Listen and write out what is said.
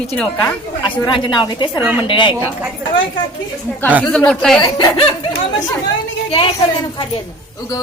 नौका, अशोकरावांचे नाव घेते, सर्व मंडळी ऐका. मोठं आहे.